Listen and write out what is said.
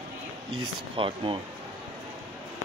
East Park Mall.